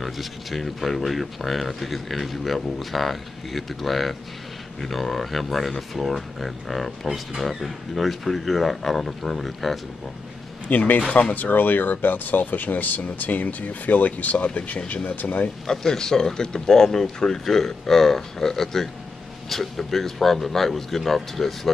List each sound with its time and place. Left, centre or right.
0.0 s speech: centre
10.7 s speech: left
11.1 s speech: left
15.6 s speech: centre